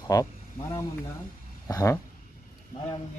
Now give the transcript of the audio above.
Hop. Mana bundan. Mana bunga.